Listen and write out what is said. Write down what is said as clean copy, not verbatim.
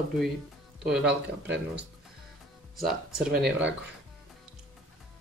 I to je velika prednost za crvene vragove.